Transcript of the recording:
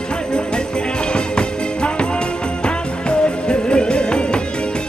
가져가자.